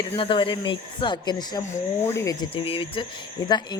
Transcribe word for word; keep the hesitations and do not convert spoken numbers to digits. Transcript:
വരുന്നത് വരെ മിക്സ് ആക്കിയതിന് ശേഷം മൂടി വെച്ചിട്ട് വേവിച്ച് ഇതാ.